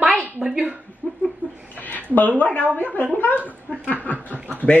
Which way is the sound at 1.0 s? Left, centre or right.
Left.